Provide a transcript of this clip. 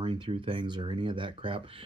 Through things or any of that crap.